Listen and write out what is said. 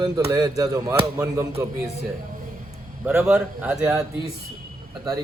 તો લઈ જ જાજો, મારો મનગમતો પીસ છે, બરાબર. આજે આ 30 તારીખ.